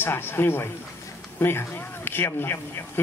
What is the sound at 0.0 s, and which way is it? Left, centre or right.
Speech, left.